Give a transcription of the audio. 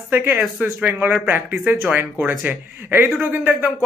থেকে SC east বেঙ্গলের প্র্যাকটিসে জয়েন করেছে। এই দুটো কিন্তু একদম।